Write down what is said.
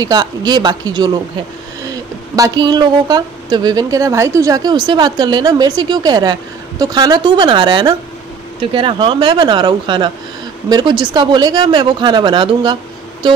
का, ये बाकी जो लोग हैं, बाकी इन लोगों का। तो विविन कहता है भाई तू जाके उससे बात कर लेना, मेरे से क्यों कह रहा है, तो खाना तू बना रहा है ना? तो कह रहा है हाँ मैं बना रहा हूँ खाना, मेरे को जिसका बोलेगा मैं वो खाना बना दूंगा। तो।